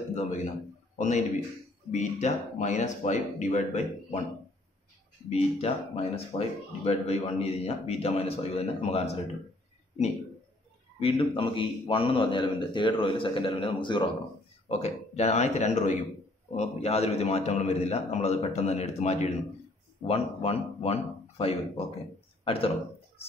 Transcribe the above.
എന്ത് സംഭവിക്കുന്നത്? ഒന്ന് into beta minus 5 divide by 1, beta minus 5 divide by 1 ചെയ്ത് കഴിഞ്ഞാൽ ബീറ്റ മൈനസ് 5 തന്നെ നമുക്ക് ആൻസർ കിട്ടും. ഇനി വീണ്ടും നമുക്ക് ഈ 1 എന്ന് പറഞ്ഞ എലമെൻറ്റ് തേർഡ് റോയിൽ സെക്കൻഡ് എലമെൻറ്റ് നമുക്ക് 0 ആക്കണം. ഓക്കെ, ആദ്യത്തെ രണ്ട് റോയ്ക്കും യാതൊരു വിധ മാറ്റങ്ങളും വരുന്നില്ല. നമ്മളത് പെട്ടെന്ന് തന്നെ എടുത്ത് മാറ്റി എഴുതുന്നു. 1 1 1 5. ഓക്കെ, അടുത്ത റോ.